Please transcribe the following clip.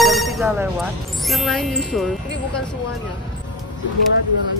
Jam 3 lewat. Yang lain nyusul. Ini bukan semuanya. Sebelah dua.